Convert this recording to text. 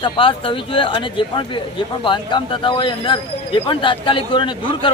તપાસ થવી જોઈએ અને જે પણ બાંધકામ થતા હોય અંદર, એ પણ તાત્કાલિક ધોરણે દૂર કરવા.